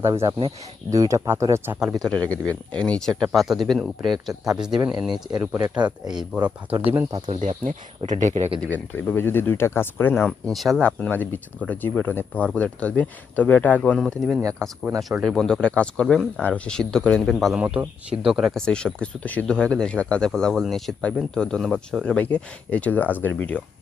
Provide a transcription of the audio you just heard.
তাবিজ আপনি দুইটা পাথরের চাপার ভিতরে রেখে দিবেন। এর নিচে একটা পাথর দিবেন, উপরে একটা তাবিজ দিবেন, এর নিচে এর উপরে একটা এই বড় পাথর দিবেন, পাথর দিয়ে আপনি ওইটা ঢেকে রেখে দিবেন। তো এইভাবে যদি দুইটা কাজ করেন ইনশাল্লাহ আপনার মাঝে বিচ্ছেদ ঘটে যাবে। এটা অনেক পাওয়ারফুল একটা তদবির। তবে এটা আগে অনুমতি নেবেন, নিয়ে কাজ করবেন, আর শরীর বন্ধ করে কাজ করবেন, আর হচ্ছে সিদ্ধ করে নেবেন ভালো মতো। সিদ্ধ করার কাছে এই সব কিছু তো সিদ্ধ হয়ে গেলে ইনশাল্লাহ কাজের ফলাফল নিশ্চিত পাইবেন। তো ধন্যবাদ সবাইকে, এই ছিল আজকের ভিডিও।